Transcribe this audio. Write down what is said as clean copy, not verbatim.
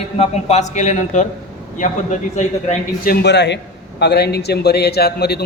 इथून आपण पास केल्यानंतर या पद्धतीचा इथं ग्राइंडिंग चेंबर आहे. हा ग्राइंडिंग चेंबर आहे. याच्या आतमध्ये.